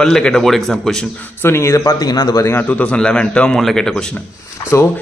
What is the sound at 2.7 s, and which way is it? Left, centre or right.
A man's voice, centre.